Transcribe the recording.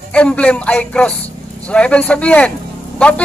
Emblem ay cross. So ibig sabihin,